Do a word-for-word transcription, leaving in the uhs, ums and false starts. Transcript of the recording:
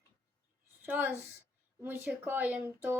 Зараз ми чекаємо, то.